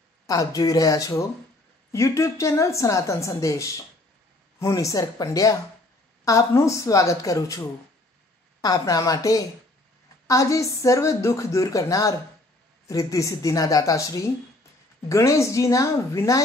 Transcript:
આપ જોઈ રહ્યા છો યુટ્યુબ ચેનલ સનાતન સંદેશ. હું નિસર્ગ પંડ્યા આપનું સ્વાગત કરું છું. આપના માટે આજે સર્વ દુઃખ દૂર કરનાર રિદ્ધિ સિદ્ધિના દાતાશ્રી ગણેશજીના વિનાયક.